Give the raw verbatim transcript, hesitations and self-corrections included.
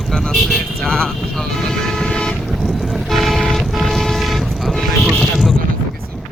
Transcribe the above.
দোকান আছে, চা, ঝালমুড়ি, ফুচকার দোকান আছে কিছু।